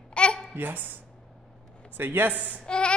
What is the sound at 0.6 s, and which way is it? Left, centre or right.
Speech, right.